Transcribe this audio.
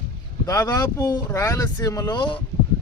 దాదాపు రాయలసీమలో